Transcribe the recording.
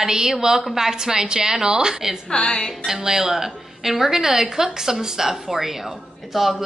Welcome back to my channel. It's me and Layla, and we're gonna cook some stuff for you. It's all